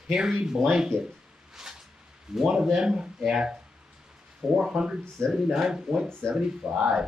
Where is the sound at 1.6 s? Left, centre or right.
Centre.